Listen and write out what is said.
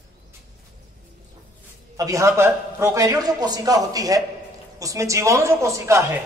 अब यहां पर प्रोकैरियोट जो कोशिका होती है उसमें जीवाणु जो कोशिका है।